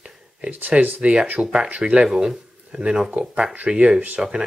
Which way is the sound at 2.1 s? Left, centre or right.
Centre.